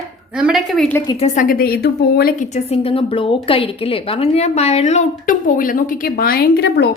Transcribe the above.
നമ്മുടെയൊക്കെ വീട്ടിലെ kitchen sink ഇതുപോലെ കിച്ചൺ സിങ്ക് അങ്ങ് ബ്ലോക്ക് ആയിരിക്കില്ലേ? പറഞ്ഞാൽ വെള്ളം ഒട്ടും പോവില്ല. നോക്കിക്കേ, ഭയങ്കര ബ്ലോക്ക്.